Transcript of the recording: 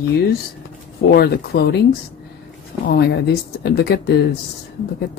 Use for the clothings. Oh my god, this, look at this, look at